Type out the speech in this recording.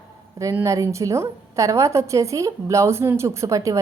2.5 ఇంచులు. తర్వాత వచ్చేసి బ్లౌజ్ నుంచి ఉక్సు పట్టి.